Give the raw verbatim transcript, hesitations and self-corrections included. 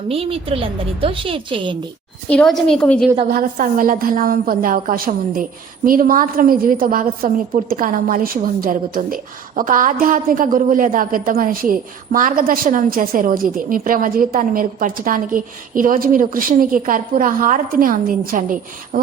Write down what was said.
మీ మిత్రులందరితో share చేయండి. ఈ రోజు మీకు మీ జీవిత భాగస్వామి వల్ల ధనలాభం పొందే అవకాశం ఉంది. మీరు మాత్రం మీ జీవిత భాగస్వామిని పూర్తిగా నమ్మాలి, శుభం జరుగుతుంది. ఒక ఆధ్యాత్మిక గురువు లేదా పెద్ద మనిషి మార్గదర్శనం చేసే రోజు ఇది. మీ ప్రేమ జీవితాన్ని మెరుగుపరచడానికి ఈ రోజు మీరు కృష్ణునికి కర్పూర హారతిని అందించండి.